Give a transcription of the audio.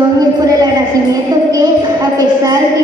Es por el agradecimiento que, a pesar de